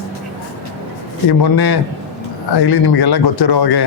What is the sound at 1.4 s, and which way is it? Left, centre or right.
Speech, left.